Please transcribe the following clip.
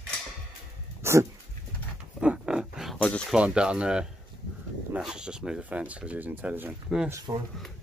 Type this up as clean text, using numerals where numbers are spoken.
I just climbed down there. And Ash has just moved the fence because he's intelligent. Yeah, that's fine.